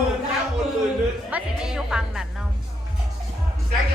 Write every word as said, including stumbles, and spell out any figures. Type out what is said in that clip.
มันสิมีอยู่ฝั่งนั้นเนาะ แจ็ค.